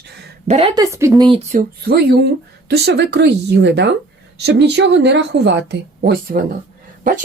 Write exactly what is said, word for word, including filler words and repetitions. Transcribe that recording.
Берете спідницю свою, ту, що ви кроїли, да? Щоб нічого не рахувати. Ось вона. Бачите?